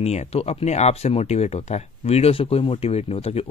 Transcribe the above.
है, तो अपने आप से मोटिवेट होता है, वीडियो से कोई मोटिवेट नहीं होता कि।